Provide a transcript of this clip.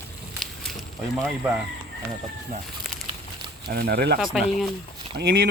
O yung mga iba, ano, tapos na. Ano na, relax na. Papahinga na. Ang ininom.